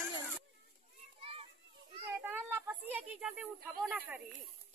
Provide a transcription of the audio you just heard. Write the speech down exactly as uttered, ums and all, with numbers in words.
ई तो इतना लपसी है कि जल्दी उठबो ना करी।